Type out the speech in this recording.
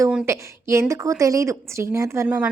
ఉంటే ఎందుకో తెలీదు శ్రీనాథ్ వర్మ.